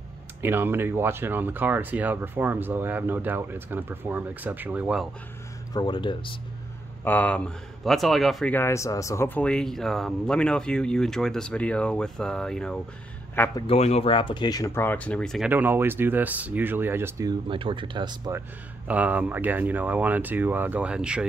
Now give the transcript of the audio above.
You know, I'm going to be watching it on the car to see how it performs, though I have no doubt it's going to perform exceptionally well for what it is. But that's all I got for you guys. So hopefully, let me know if you enjoyed this video with, you know, going over application of products and everything. I don't always do this. Usually I just do my torture tests, but again, you know, I wanted to go ahead and show you.